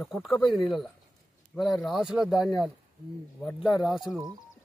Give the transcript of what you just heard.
కొట్టుకపోయింది నీళ్ళల్లో. ఇవాళ రాసుల ధాన్యాలు, ఈ వడ్ల రాసులు.